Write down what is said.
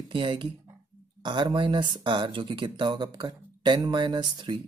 कितनी आएगी? R minus are, जो कि कितना होगा आपका 10 माइनस 3।